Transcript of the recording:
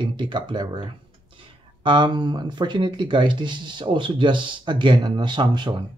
Pickup lever. Unfortunately guys, this is also just again an assumption.